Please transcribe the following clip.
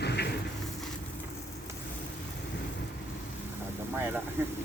ขาจะไหม้ละ